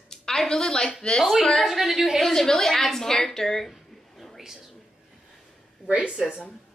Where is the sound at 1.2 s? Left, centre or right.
Centre.